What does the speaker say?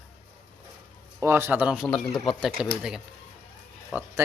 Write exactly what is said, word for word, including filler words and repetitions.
অসাধারণ সুন্দর কিন্তু প্রত্যেকটা বেবি দেখেন, প্রত্যেক।